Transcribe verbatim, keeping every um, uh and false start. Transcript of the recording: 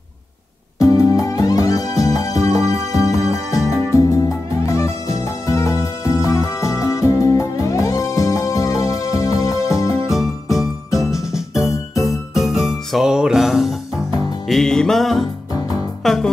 空今。